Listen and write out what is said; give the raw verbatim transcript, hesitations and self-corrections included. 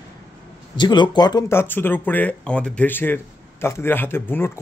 যেগুলো কটন তাঁত সুতার উপরে আমাদের দেশের তাঁতিদের হাতে বুনট।